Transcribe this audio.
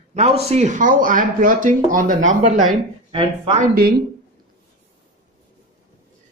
Now see how I am plotting on the number line and finding.